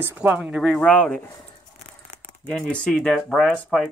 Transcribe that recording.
Plumbing to reroute it. Again, you see that brass pipe.